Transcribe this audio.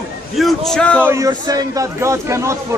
You chose. So you're saying that God cannot